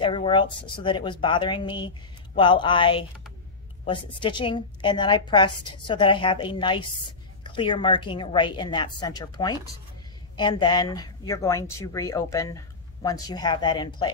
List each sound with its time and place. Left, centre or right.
0.0 s a woman's voice: centre